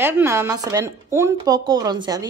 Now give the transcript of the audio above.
Nada más se ven un poco bronceaditos.